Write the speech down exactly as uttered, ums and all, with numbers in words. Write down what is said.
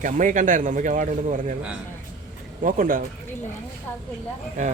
അമ്മയെ കണ്ടായിരുന്നു? അമ്മയ്ക്ക് അവാർഡ് ഉണ്ടെന്ന് പറഞ്ഞായിരുന്നു. മോക്കുണ്ടോ? ഇല്ല, ഞങ്ങൾക്കാർക്കില്ല.